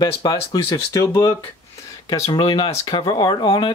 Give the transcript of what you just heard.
Best Buy exclusive steelbook. Got some really nice cover art on it.